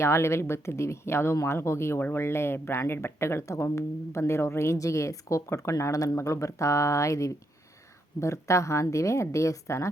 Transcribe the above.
ಯಾವ ಲೆವೆಲ್ಗೆ ಬರ್ತಿದ್ದೀವಿ, ಯಾವುದೋ ಮಾಲ್ಗೆ ಹೋಗಿ ಒಳ್ಳೊಳ್ಳೆ ಬ್ರ್ಯಾಂಡೆಡ್ ಬಟ್ಟೆಗಳು ತೊಗೊಂಡು ಬಂದಿರೋ ರೇಂಜಿಗೆ ಸ್ಕೋಪ್ ಕೊಟ್ಕೊಂಡು ನಾನು ನನ್ನ ಮಗಳು ಬರ್ತಾ ಇದ್ದೀವಿ. ಬರ್ತಾ ಹಾಂದಿವೆ ದೇವಸ್ಥಾನ.